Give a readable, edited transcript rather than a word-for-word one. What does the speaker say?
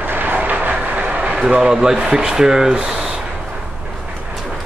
Did all the light fixtures.